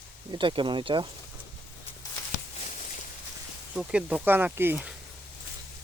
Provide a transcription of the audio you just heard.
এটা কেমন? এটা চোখের ধোকা নাকি?